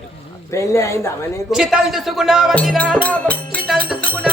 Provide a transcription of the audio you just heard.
పెళ్ళి అయిందా నీకు? చితందు సుగుణావతి నా నామం, చితందు సుగుణ.